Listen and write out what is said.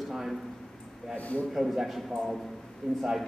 Time that your code is actually called inside.